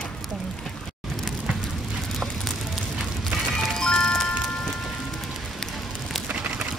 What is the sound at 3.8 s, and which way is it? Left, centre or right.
Music, centre.